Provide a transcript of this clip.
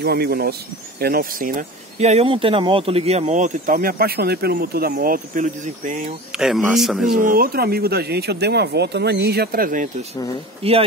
De um amigo nosso, na oficina. E aí eu montei na moto, liguei a moto e tal, me apaixonei pelo motor da moto, pelo desempenho. É massa mesmo. E com outro amigo da gente, eu dei uma volta numa Ninja 300. E aí